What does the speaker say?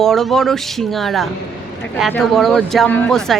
বড় বড় সিঙ্গারা, এত বড় বড় জাম্বো সাইজ।